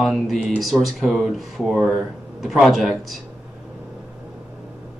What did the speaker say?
On the source code for the project.